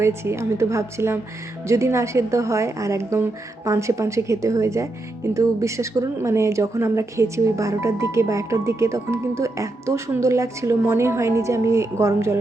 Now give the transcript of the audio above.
হয়েছি। আমি তো ভাবছিলাম যদি না সেদ্ধ হয় আর একদম পানসে পানসে খেতে হয়ে যায়, কিন্তু বিশ্বাস করুন মানে যখন আমরা খেয়েছি ওই 12টার দিকে বা 1টার দিকে, তখন কিন্তু এত সুন্দর লাগছিল, মনে হয়নি যে আমি গরম জলের।